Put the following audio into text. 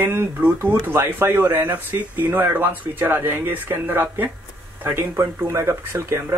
इन Bluetooth, wifi और NFC तीनों advance feature आ जाएंगे इसके अंदर आपके। 13.2 मेगापिक्सल कैमरा।